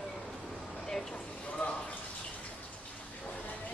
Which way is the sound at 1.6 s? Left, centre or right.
Left.